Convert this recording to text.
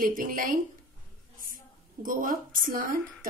Sleeping line, go up, slant.